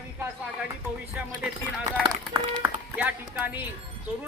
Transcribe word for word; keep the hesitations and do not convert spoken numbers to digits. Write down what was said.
विकास आघाडी भविष्यामध्ये तीन हजार या ठिकाणी तरुण.